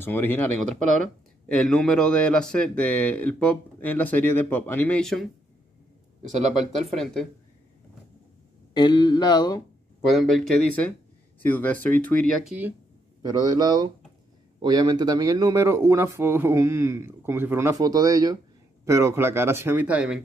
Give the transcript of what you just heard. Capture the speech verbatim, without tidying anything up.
Son originales, en otras palabras. El número de la de el pop en la serie de Pop Animation. Esa es la parte del frente. El lado, pueden ver que dice Sylvester y Tweety aquí, pero de lado. Obviamente también el número, una un, como si fuera una foto de ellos, pero con la cara hacia mitad. Y me